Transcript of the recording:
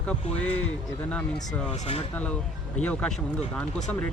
పోయే ఏదైనా మీన్స్ సంఘటనలు అయ్యే అవకాశం ఉందో దానికోసం.